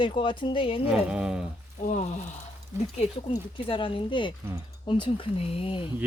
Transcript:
될 것 같은데 얘는 와, 늦게 조금 늦게 자라는데 엄청 크네.